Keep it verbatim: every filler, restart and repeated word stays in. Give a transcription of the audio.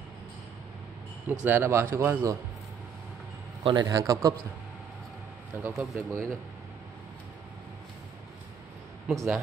Mức giá đã báo cho các bác rồi. Con này là hàng cao cấp rồi, hàng cao cấp đời mới rồi. Mức giá.